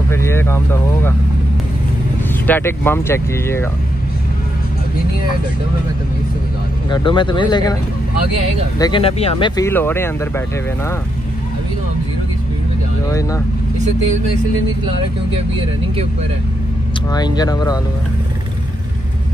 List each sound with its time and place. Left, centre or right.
0.1 s speech: centre
2.4 s speech: centre
6.9 s speech: centre
8.7 s speech: centre
13.1 s speech: centre
17.1 s speech: centre